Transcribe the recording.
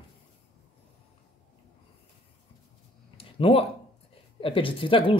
Но, опять же, цвета глушат.